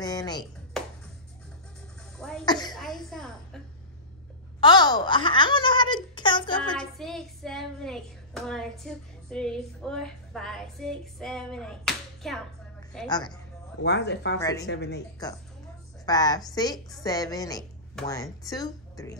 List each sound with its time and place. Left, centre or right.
0.0 s music: centre
0.8 s music: centre
2.1 s cough: centre
2.4 s a sound: centre
2.7 s music: centre
4.6 s speech: centre
6.1 s a sound: centre
6.6 s speech: centre
13.1 s speech: centre
13.8 s speech: left
14.4 s speech: centre
14.7 s speech: left
16.1 s speech: centre